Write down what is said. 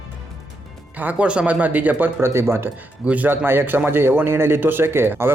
ઠાકોર સમાજમાં ડીજે પર પ્રતિબંધ. ગુજરાતમાં એક સમાજે એવો નિર્ણય લીધો છે કે હવે